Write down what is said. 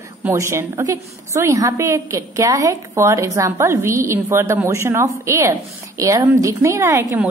motion. Okay, so यहाँ पे क्या है, for example we infer the motion of air. Air हम दिख नहीं रहा है कि।